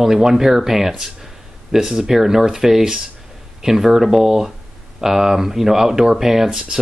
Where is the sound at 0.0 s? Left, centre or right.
Centre.